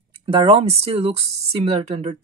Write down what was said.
The ROM still looks similar to Android.